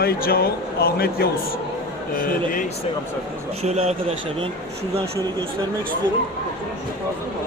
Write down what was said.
Cao Ahmet Yavuz diye Instagram sayfamız var. Şöyle arkadaşlar, ben şuradan şöyle göstermek istiyorum.